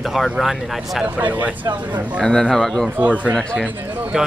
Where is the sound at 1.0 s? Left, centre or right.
Centre.